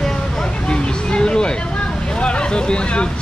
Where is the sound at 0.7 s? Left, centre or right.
Left.